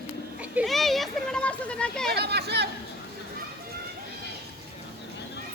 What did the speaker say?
এই ইয়াসমিন ম্যাডাম আসছে, ডাকে।